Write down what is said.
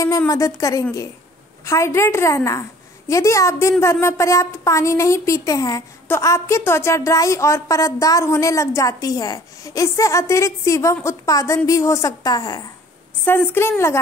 में मदद करेंगे। हाइड्रेट रहना। यदि आप दिन भर में पर्याप्त पानी नहीं पीते हैं तो आपकी त्वचा ड्राई और परतदार होने लग जाती है। इससे अतिरिक्त सीबम उत्पादन भी हो सकता है। सनस्क्रीन लगाएं।